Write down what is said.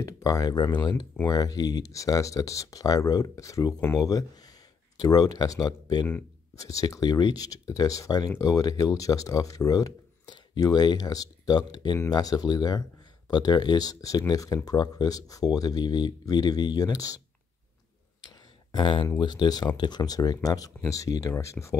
By Remiland, where he says that the supply road through Khromove, the road has not been physically reached. There's fighting over the hill just off the road. UA has dug in massively there, but there is significant progress for the VDV units. And with this update from Syriac Maps, we can see the Russian forces.